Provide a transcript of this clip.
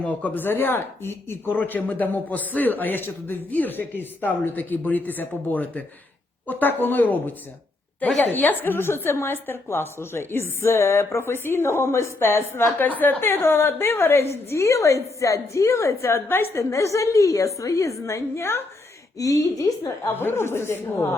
Кобзаря, і коротше, ми дамо посил, а я ще туди вірш якийсь ставлю такий, борітеся, поборете. Отак воно і робиться. Бачите? Та я скажу, що це майстер-клас уже із професійного мистецтва. Костянтин Володимирович ділиться, ділиться, от бачите, не жаліє свої знання. І дійсно, а ви Як же це робите слово?